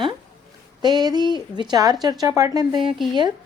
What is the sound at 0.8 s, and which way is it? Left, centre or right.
Speech, centre.